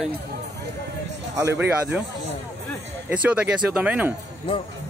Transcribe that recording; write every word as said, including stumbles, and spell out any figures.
Valeu, obrigado, viu? Esse outro aqui é seu também, não? Não.